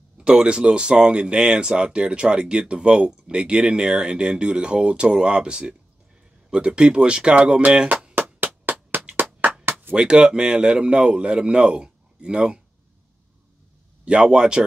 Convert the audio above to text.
Throw this little song and dance out there to try to get the vote. They get in there and then do the whole total opposite. But the people of Chicago, man, wake up, man. Let them know. Let them know. You know? Y'all watch her.